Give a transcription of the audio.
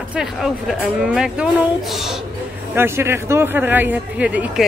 Tegenover de McDonald's. Nou, als je rechtdoor gaat rijden heb je de IKEA.